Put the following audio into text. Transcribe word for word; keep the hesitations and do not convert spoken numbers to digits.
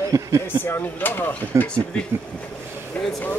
Այս սեղանի վրա, հա, էսի պիտի։ Ինձ։